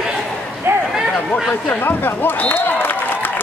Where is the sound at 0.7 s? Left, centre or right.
Right.